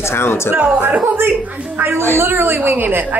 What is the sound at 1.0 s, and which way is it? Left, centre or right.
A woman's voice, right.